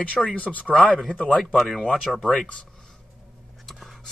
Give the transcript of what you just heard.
Make sure you subscribe and hit the like button and watch our breaks.